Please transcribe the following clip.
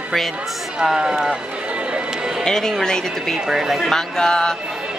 Prints, anything related to paper like manga.